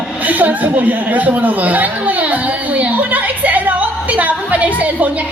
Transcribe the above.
Ikwento mo yan. Kwento mo naman. Kwento mo yan. Kuya. Unang eksena ko, tinapon pa niya yung cellphone niya.